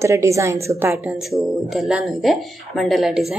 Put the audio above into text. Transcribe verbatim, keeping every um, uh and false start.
ತರ designs, patterns ಇದೆಲ್ಲಾನು ಇದೆ, ಮಂಡಲ ಡಿಸೈನ್.